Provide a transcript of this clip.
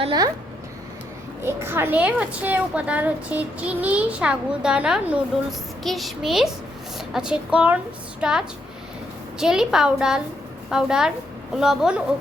এখানে হচ্ছে উপাদান হচ্ছে চিনি, সাগুদানা, নুডলস, কিশমিশ আছে, corn starch, jelly powder, লবণ ও।